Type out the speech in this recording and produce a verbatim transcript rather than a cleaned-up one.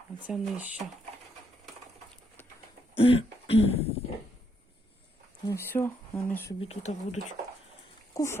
А ця нижча. Ну все, вони собі тут будуть куф.